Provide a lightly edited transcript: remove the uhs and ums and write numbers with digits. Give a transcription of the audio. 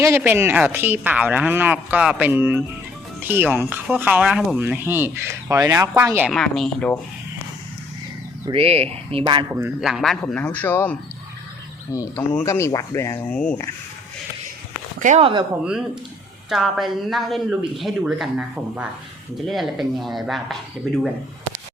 ก็จะเป็นที่เปล่านะข้างนอกก็เป็น ที่ของพวกเขานะครับผมนี่บอกเลยนะกว้างใหญ่มากนี่ดู ดูดินี่บ้านผมหลังบ้านผมนะครับผู้ชม นี่ตรงนู้นก็มีวัดด้วยนะตรงนู้นนะ โอเคครับเดี๋ยวผม จะไปนั่งเล่นรูบิกให้ดูแล้วกันนะผมว่าผมจะเล่นอะไรเป็นยังไงบ้างไปเดี๋ยวไปดูกัน